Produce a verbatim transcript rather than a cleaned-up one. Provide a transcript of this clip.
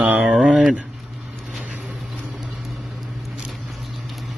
All right.